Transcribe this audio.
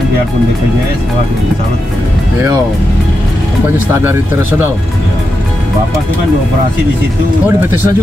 Biarpun BPJS, waduh, salut. Iyo. Pokoknya standar internasional. Iya. Bapak tuh kan dioperasi di situ. Oh, di Bethesda juga.